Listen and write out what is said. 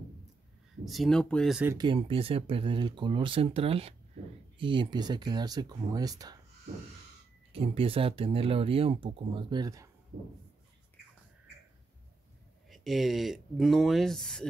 Si no, puede ser que empiece a perder el color central y empiece a quedarse como esta, que empieza a tener la orilla un poco más verde. No es